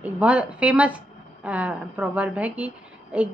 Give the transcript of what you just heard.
एक बहुत famous proverb है कि एक।